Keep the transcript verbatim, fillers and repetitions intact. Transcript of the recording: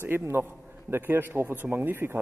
Eben noch in der Kehrstrophe zum Magnificat.